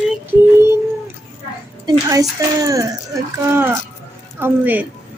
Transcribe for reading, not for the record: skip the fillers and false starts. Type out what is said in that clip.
น่ากิน เป็น oyster แล้วก็ ออมเล็ต